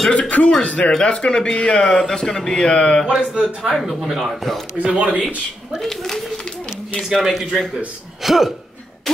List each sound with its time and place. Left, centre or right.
0.1 s music: left
0.6 s a man's voice: left
2.0 s a man's voice: centre
3.1 s a man's voice: centre
3.7 s speech: centre
4.7 s speech: right
5.8 s a child's voice: centre
7.1 s speech: centre
9.1 s a sound: centre